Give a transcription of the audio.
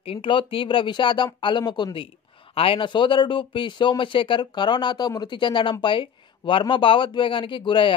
ఇంట్లో తీవ్ర విషాదం అలుముకుంది. ఆయన సోదరుడు పి సోమశేఖర్ కరోనాతో మృతి చెందడంపై వర్మ భావోద్వేగానికి గురయ్యారు.